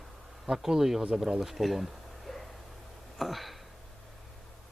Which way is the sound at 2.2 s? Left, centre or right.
Centre.